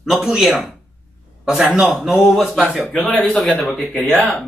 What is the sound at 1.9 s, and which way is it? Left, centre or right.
Speech, centre.